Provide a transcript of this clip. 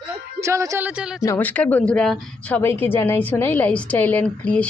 চলো চলো চলো। নমস্কার বন্ধুরা, সবাইকে জানাই সোনাই lifestyle and creation.